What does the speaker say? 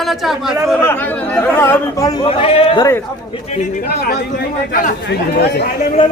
जरा एक.